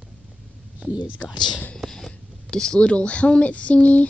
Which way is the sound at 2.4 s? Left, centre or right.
Left.